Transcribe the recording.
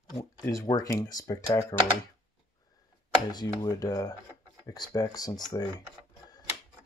is working spectacularly, as you would expect, since they